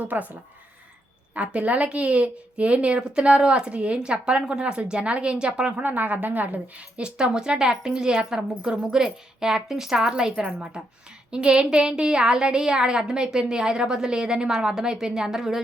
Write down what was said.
Super అసలు. ఆ పిల్లలకి ఏం నేర్పుతున్నారో, అసలు ఏం చెప్పాలనుకుంటున్నారో, అసలు జనాలకి ఏం చెప్పాలనుకుంటున్నారో నాకు అర్థం కావట్లేదు. ఇష్టం వచ్చినట్టు యాక్టింగ్లు చేస్తున్నారు. ముగ్గురు ముగ్గురే యాక్టింగ్ స్టార్లు అయిపోయారు అనమాట. ఇంకేంటి ఆల్రెడీ ఆడికి అర్థమైపోయింది హైదరాబాద్లో లేదని మనం అర్థమైపోయింది. అందరు వీడియోలు.